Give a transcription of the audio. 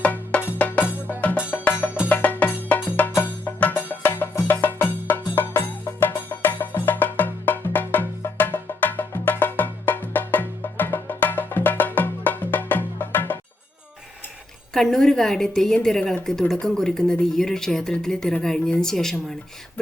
കണ്ണൂരുകാരുടെ തെയ്യം തിറകൾക്ക് തുടക്കം കുറിക്കുന്നത് ഈ ഒരു ക്ഷേത്രത്തിലെ തിറ കഴിഞ്ഞതിന് ശേഷമാണ്.